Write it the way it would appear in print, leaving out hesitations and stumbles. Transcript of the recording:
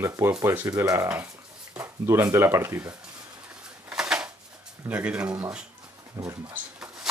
Después puedes ir durante la partida. Y aquí tenemos más. Tenemos más.